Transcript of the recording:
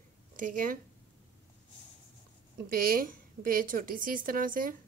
ठीक है। बे, बे छोटी सी इस तरह से।